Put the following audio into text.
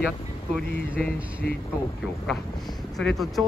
ヤットリージェンシー東京か。それとちょ